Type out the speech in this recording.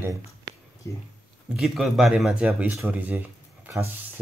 के? गीतको बारेमा चाहिँ अब स्टोरी चाहिँ खास।